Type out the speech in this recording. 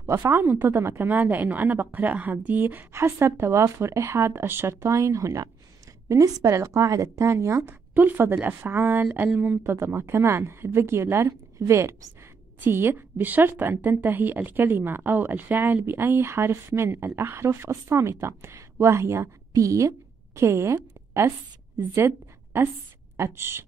وأفعال منتظمة كمان لأنه أنا بقرأها D حسب توافر أحد الشرطين هنا. بالنسبة للقاعدة الثانية، تلفظ الأفعال المنتظمة كمان regular verbs T بشرط أن تنتهي الكلمة أو الفعل بأي حرف من الأحرف الصامتة، وهي P، K، S، Z، S، H.